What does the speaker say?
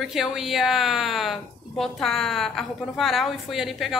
Porque eu ia botar a roupa no varal e fui ali pegar.